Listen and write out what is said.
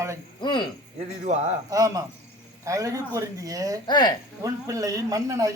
அழகு. இதுவா? ஆமா, அழகு பொருந்திய உன் பிள்ளை மன்னனாகி.